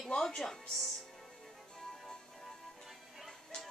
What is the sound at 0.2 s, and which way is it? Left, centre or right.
Speech, centre.